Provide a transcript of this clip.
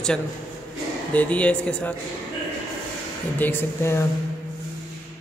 Kitchen दे दी है इसके साथ, ये देख सकते हैं आप।